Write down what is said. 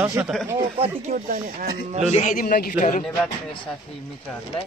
कति क्युट त नि। देखाइदिउँ न गिफ्टहरू। धन्यवाद मेरो साथी मित्रहरूलाई।